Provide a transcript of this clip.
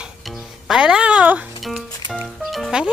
ไปแล้ว ไป